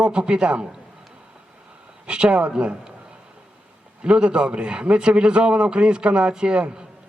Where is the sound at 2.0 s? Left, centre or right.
Right.